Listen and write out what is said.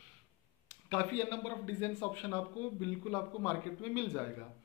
काफ़ी number of design option आपको बिल्कुल आपको मार्केट में मिल जाएगा।